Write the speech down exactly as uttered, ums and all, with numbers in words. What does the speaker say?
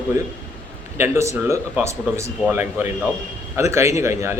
ഒരു രണ്ട് ദിവസത്തിനുള്ളിൽ പാസ്പോർട്ട് ഓഫീസിൽ പോകാനുള്ള എൻക്വയറി ഉണ്ടാവും. അത് കഴിഞ്ഞ് കഴിഞ്ഞാൽ.